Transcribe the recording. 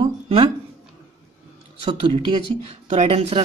ନା 70। ଠିକ୍ ଅଛି, ତ ରାଇଟ୍ ଆନ୍ସର୍।